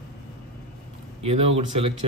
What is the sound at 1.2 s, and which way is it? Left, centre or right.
Speech, centre.